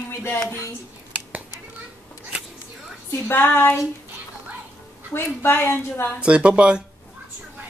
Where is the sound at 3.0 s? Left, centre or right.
Left.